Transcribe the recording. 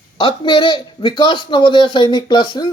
ಆತ್ಮೀಯರೇ, ವಿಕಾಸ್ ನವೋದಯ ಸೈನಿಕ್ ಕ್ಲಾಸ್ನಿಂದ.